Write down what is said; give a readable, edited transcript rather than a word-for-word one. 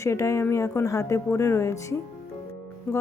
সেটাই আমি এখন হাতে পরে রয়েছি।